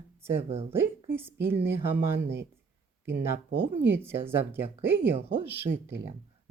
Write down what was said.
Це великий спільний гаманець. Він наповнюється завдяки його жителям.